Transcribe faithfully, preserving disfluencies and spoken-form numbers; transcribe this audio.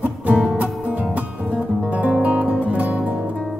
(no speech)